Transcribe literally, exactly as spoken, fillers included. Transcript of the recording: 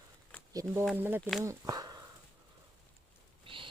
เห็นบอลมาแล้วพี่น้อง